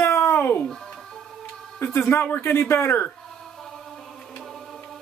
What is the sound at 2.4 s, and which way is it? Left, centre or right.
Speech, left.